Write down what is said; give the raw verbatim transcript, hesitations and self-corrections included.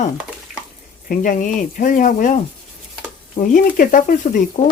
굉장히 편리하고요. 또 힘있게 닦을 수도 있고.